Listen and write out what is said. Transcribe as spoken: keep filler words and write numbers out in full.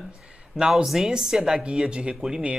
Na ausência da guia de recolhimento,